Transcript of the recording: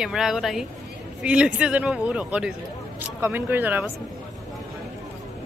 Camera আগত আহি feel হৈছে যেন মই বহুত শকত হৈছোঁ। কমেণ্ট কৰি জনাবচোন।